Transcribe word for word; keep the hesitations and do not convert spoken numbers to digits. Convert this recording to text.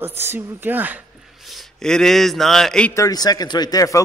Let's see what we got. It is nine, eight thirty seconds right there, folks.